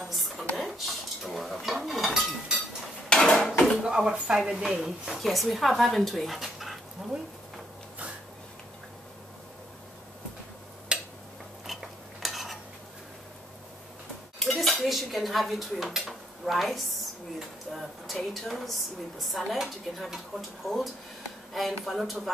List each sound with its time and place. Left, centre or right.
0.1 s a sound: centre
0.6 s dishes: centre
3.1 s dishes: centre
3.3 s dishes: centre
3.8 s speech: centre
5.1 s speech: centre
10.9 s a sound: right
11.6 s stir: centre
14.4 s dishes: centre
17.4 s a woman's voice: centre